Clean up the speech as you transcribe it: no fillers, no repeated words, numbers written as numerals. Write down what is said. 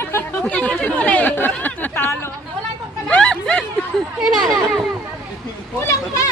Talo. Kulang pa.